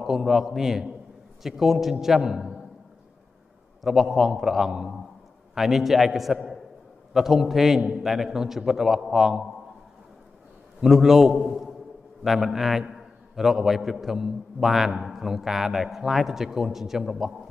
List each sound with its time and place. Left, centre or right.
0.0 s a man's voice: centre
3.8 s a man's voice: centre
10.8 s a man's voice: centre